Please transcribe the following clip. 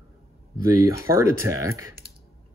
The heart attack.